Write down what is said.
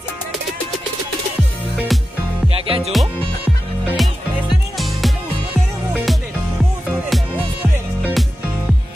क्या क्या जो?